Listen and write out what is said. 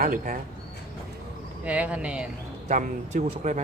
หรือแพ้ แพ้คะแนน จำชื่อคู่ชกได้ไหม